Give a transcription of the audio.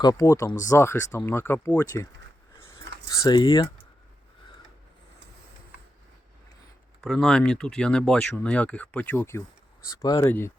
Капотом, з захистом на капоті. Все є. Принаймні тут я не бачу ніяких потьоків спереді.